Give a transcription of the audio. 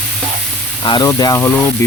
আরও দেওয়া হলো।